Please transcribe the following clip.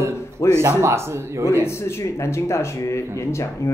我有一次想法是有一点。我有一次去南京大学演讲，因为。